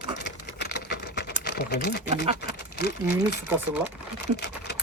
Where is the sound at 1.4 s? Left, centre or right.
Left.